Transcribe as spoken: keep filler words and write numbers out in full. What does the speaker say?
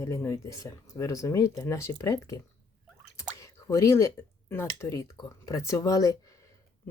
Не лінуйтеся. Ви розумієте, наші предки хворіли надто рідко, працювали.